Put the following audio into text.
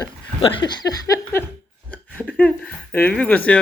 Viˇ k'o se.